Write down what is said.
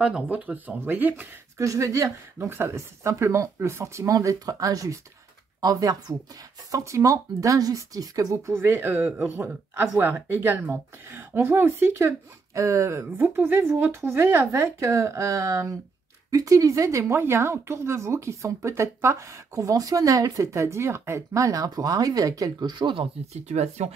Pas dans votre sens. Vous voyez ce que je veux dire? Donc, c'est simplement le sentiment d'être injuste envers vous. Sentiment d'injustice que vous pouvez avoir également. On voit aussi que vous pouvez vous retrouver avec utiliser des moyens autour de vous qui sont peut-être pas conventionnels, c'est-à-dire être malin pour arriver à quelque chose dans une situation.